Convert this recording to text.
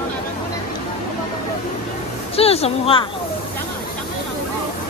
这是什么花？